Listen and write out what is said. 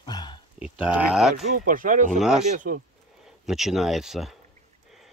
Итак, Прихожу, пошарился у нас по лесу. Начинается.